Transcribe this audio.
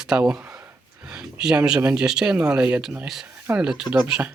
Stało. Myślałem, że będzie jeszcze jedno, ale jedno jest. Ale to dobrze.